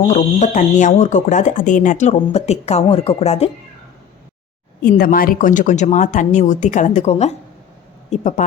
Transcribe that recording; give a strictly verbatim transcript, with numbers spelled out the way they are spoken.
ரொம்ப தண்ணியாகவும் இருக்கக்கூடாது, அதே நேரத்தில் ரொம்ப திக்காகவும் இருக்கக்கூடாது. இந்த மாதிரி கொஞ்சம் கொஞ்சமாக தண்ணி ஊற்றி கலந்துக்கோங்க. இப்போ.